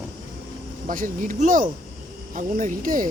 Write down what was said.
বাঁশের গিটগুলো আগুনের হিটে।